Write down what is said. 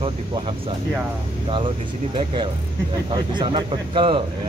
Di Kuah Hamzah. Siap. Kalau di sini bekel, ya, kalau di sana bekel. Ya.